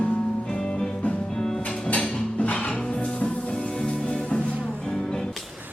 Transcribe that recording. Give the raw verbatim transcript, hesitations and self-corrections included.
(no speech)